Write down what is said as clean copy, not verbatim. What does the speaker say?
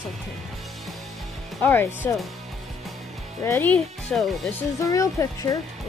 Alright, so, ready? So, this is the real picture.